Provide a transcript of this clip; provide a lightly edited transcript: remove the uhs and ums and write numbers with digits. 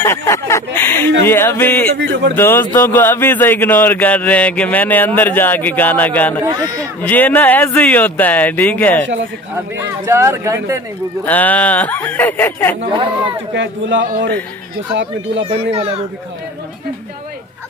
ये अभी दोस्तों को अभी से इग्नोर कर रहे हैं कि मैंने अंदर जाके खाना खाना। ये ना ऐसे ही होता है, ठीक है। अभी 4 घंटे नहीं गुजरे। हाँ। खाना लग चुका है दूल्हा और जो साथ में दूल्हा बनने वाला है वो भी खा रहा है।